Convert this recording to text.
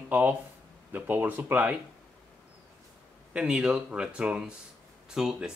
Off the power supply, the needle returns to the